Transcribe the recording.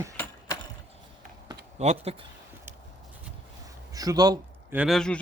Attık. Şu dal enerji.